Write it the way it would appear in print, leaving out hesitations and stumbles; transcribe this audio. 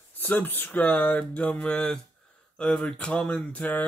Subscribe, don't forget, leave a commentary.